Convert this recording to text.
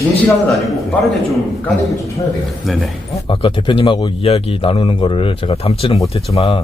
긴 시간은 아니고 빠르게 좀 까내기 좀 쳐야 돼요. 네네. 아까 대표님하고 이야기 나누는 거를 제가 담지는 못했지만.